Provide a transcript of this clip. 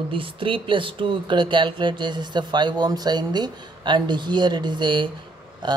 This 3 plus 2 ఇక్కడ calculate చేసేస్తే 5 ohms అయింది. And here it is a.